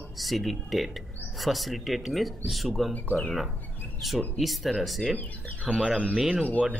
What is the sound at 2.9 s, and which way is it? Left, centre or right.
Speech, left.